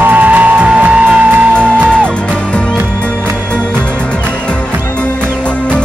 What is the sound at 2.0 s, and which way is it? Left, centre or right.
Music, left.